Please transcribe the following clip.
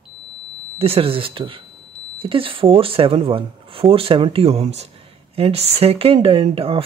This resistor, it is 471, 470 ohms, and second end of